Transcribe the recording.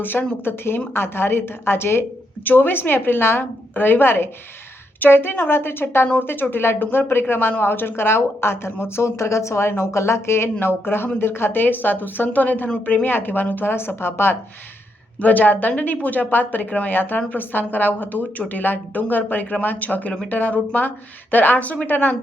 પ્રદૂષણ મુક્ત થીમ આધારિત આજે 24મી એપ્રિલના રવિવારે ચૈત્રી નવરાત્રી છઠ્ઠા નોરતે ચોટીલા ડુંગર પરિક્રમાનું આયોજન કરાયું. આ ધર્મોત્સવ અંતર્ગત સવારે 9 કલાકે નવગ્રહ મંદિર ખાતે સાધુ સંતો અને ધર્મપ્રેમી આગેવાનો દ્વારા સભા બાદ ધ્વજાદંડની પૂજા બાદ પરિક્રમા યાત્રાનું પ્રસ્થાન કરાયું હતું. ચોટીલા ડુંગર પરિક્રમા 6 કિલોમીટરના રૂટમાં દર 800 મીટરના.